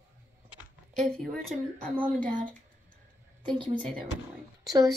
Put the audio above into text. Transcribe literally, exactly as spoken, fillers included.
If you were to meet my mom and dad, I think you would say they were annoying. So this